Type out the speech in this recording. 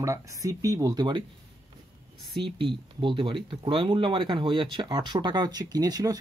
আমরা সিপি বলতে পারি, সিপি বলতে পারি। তো ক্রয় মূল্য আমার এখানে হয়ে যাচ্ছে 800 টাকা হচ্ছে কিনেছিল।